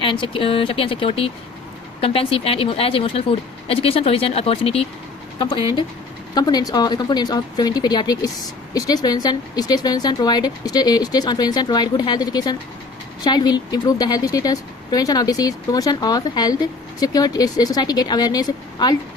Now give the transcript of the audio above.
And safety and security, companionship and as emotional food, education provision opportunity, components of preventive pediatric is stress prevention. Stress prevention provide stress on prevention provide good health education. Child will improve the health status, prevention of disease, promotion of health, security, society get awareness, all.